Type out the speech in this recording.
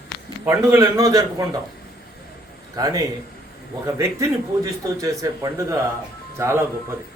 పండుగలు ఎన్నో జరుపుకుంటాం, కానీ ఒక వ్యక్తిని పూజిస్తూ చేసే పండుగ చాలా గొప్పది.